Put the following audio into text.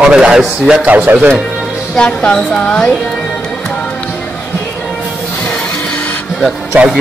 我哋又係試一嚿水先。一嚿水。再見。